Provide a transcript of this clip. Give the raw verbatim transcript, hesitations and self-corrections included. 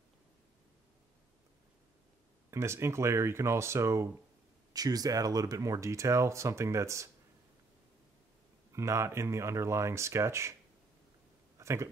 In this ink layer, you can also choose to add a little bit more detail, something that's not in the underlying sketch. I think